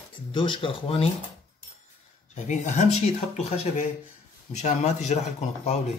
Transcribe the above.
الدوشكا اخواني، شايفين؟ اهم شيء تحطوا خشبه مشان ما تجرح لكم الطاولة.